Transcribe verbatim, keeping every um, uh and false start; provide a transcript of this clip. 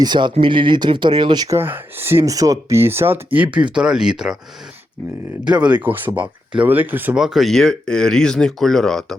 п'ятдесят мілілітрів тарілочка, сімсот п'ятдесят і півтора літра. Для великих собак. Для великих собак є е, різних кольора. Там.